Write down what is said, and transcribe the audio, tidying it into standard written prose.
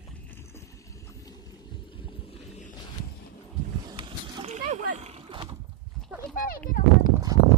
I think I went. He said I did a hard.